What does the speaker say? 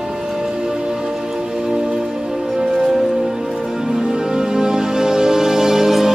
(no speech)